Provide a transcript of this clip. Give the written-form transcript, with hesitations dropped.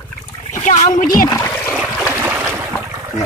ចងមួយទៀត។